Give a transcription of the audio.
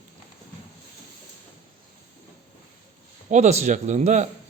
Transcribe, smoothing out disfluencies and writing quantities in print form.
Oda sıcaklığında.